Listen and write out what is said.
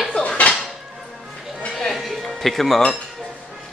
Pick him up.